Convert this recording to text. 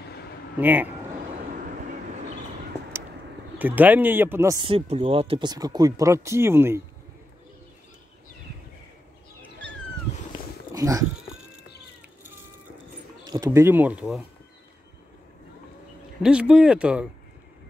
Не. Ты дай мне, я насыплю, а ты посмотри, какой противный. На. Вот убери морду, а. Лишь бы это.